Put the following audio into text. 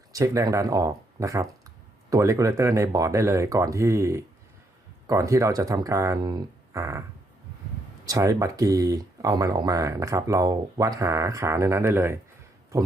เช็คแรงดันออกนะครับ ตัว regulator ในบอร์ดได้เลยก่อนที่เราจะทำการ ใช้บัดกรีเอามันออกมานะครับ เราวัดหาขาในนั้นได้เลย ผม